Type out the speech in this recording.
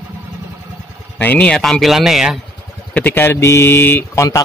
Nah, ini ya tampilannya ya. Ketika di kontak.